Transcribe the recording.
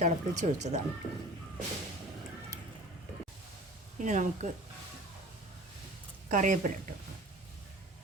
തിളപ്പിച്ച് ഒഴിച്ചതാണ്. ഇനി നമുക്ക് കറിവേപ്പില ഇട്ട് കൊടുക്കാം.